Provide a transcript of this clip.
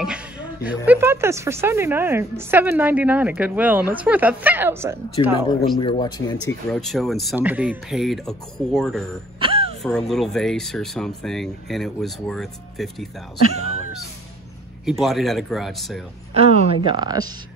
Yeah. We bought this for $7.99 at Goodwill, and it's worth $1,000. Do you remember when we were watching Antique Roadshow and somebody paid a quarter for a little vase or something, and it was worth $50,000? He bought it at a garage sale. Oh my gosh.